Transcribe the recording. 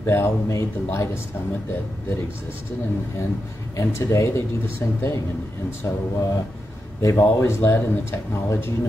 Bell made the lightest helmet that existed, and today they do the same thing. And so they've always led in the technology.